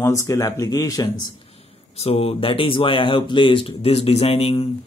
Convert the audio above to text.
Small scale applications. So that is why I have placed this designing.